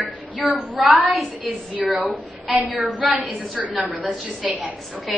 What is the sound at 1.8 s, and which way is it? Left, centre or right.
Speech, centre.